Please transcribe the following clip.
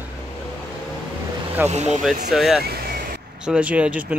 A couple more vids, so yeah. So literally I've just been